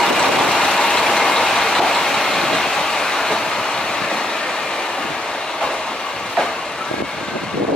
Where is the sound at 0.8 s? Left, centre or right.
Centre.